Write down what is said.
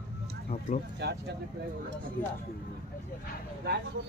आप लोग।